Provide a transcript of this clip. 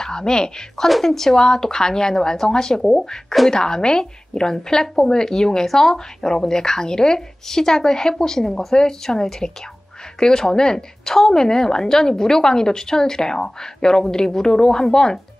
다음에 컨텐츠와 또 강의안을 완성하시고 그 다음에 이런 플랫폼을 이용해서 여러분들의 강의를 시작을 해보시는 것을 추천을 드릴게요. 그리고 저는 처음에는 완전히 무료 강의도 추천을 드려요. 여러분들이 무료로 한번